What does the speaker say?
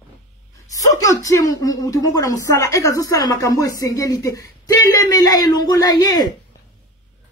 Soki otie mutu moko na mosala eke azosala makambo esengeli te, telemela, elongola ye.